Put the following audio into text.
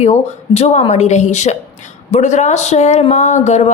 જોવા મળી રહી છે. વડોદરા શહેરમાં ગરબા.